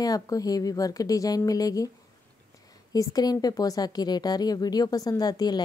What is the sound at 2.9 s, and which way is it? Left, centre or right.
Speech, left.